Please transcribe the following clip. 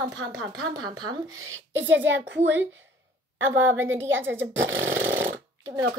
Pam, pam, pam, pam, pam, pam. Ist ja sehr cool. Aber wenn du die ganze Zeit so. Gib mir mal kurz.